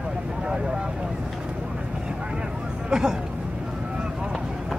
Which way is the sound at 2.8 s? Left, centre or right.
Centre.